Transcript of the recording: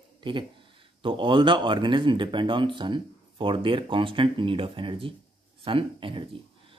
ठीक है, तो all the organism depend on sun for their constant need of energy, sun energy.